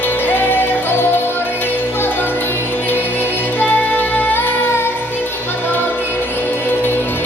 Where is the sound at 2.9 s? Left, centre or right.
Left.